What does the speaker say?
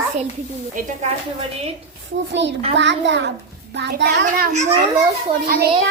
Selfie তুলি। এটা কার favourite? ফুফির বাদাম। বাদাম হলো শরীরে।